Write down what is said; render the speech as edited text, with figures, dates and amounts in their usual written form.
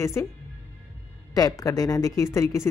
ऐसे टैप कर देना है। देखिए इस तरीके से।